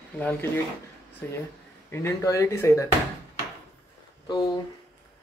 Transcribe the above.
फिलहाल के लिए सही है, इंडियन टॉयलेट ही सही रहता है। तो।